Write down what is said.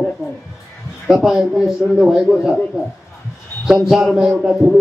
तपाईँहरूले सुन्नुभएको छ, संसारमा एउटा ठुलो।